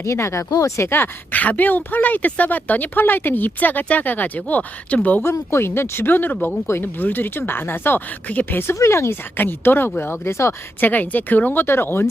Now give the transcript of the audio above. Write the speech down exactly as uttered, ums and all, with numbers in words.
많이 나가고 제가 가벼운 펄라이트 써봤더니 펄라이트는 입자가 작아가지고 좀 머금고 있는, 주변으로 머금고 있는 물들이 좀 많아서 그게 배수 불량이 약간 있더라고요. 그래서 제가 이제 그런 것들을 언제